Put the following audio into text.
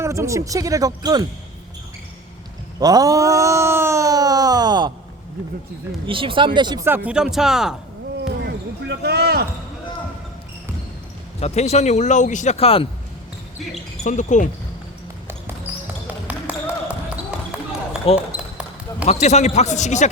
좀 침체기를 겪은. 와, 23 대 14 9점 차. 못 풀렸다. 자, 텐션이 올라오기 시작한 선두콩. 박재상이 박수치기 시작.